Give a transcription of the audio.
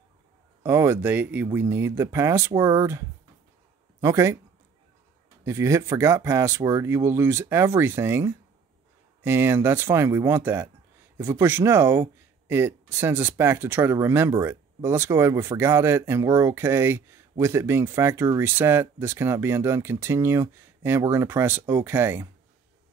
Oh, we need the password. Okay. If you hit forgot password, you will lose everything, and that's fine. We want that. If we push no, it sends us back to try to remember it. But let's go ahead. We forgot it, and we're okay with it being factory reset. This cannot be undone. Continue, and we're going to press okay.